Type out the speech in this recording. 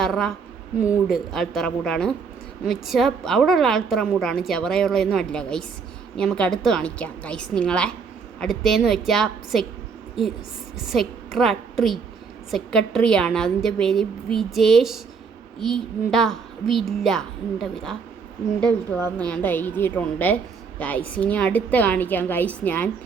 Mood, ആൽത്തറ മൂടാണ് എന്ന് വെച്ചാൽ അവിടെയുള്ള ആൽത്തറ മൂടാണ്, ചവറയുള്ളതൊന്നും അല്ല ഗൈസ്. ഇനി നമുക്ക് അടുത്ത് കാണിക്കാം ഗൈസ് നിങ്ങളെ. അടുത്തേന്ന് വെച്ചാൽ സെക്രട്ടറിയാണ്. അതിന്റെ പേര് വിജേഷ് ഇണ്ടവില്ല എന്ന് ഞാൻ എഴുതിയിട്ടുണ്ട് ഗൈസ്. ഇനി അടുത്ത് കാണിക്കാം ഗൈസ് ഞാൻ.